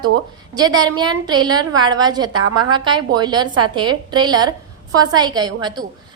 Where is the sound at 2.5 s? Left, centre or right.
Centre.